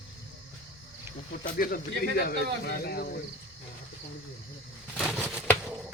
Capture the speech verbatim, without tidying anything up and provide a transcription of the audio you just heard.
উপরটা দিয়ে তো বেরিয়ে যাবে।